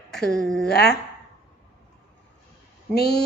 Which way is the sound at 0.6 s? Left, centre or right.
Left.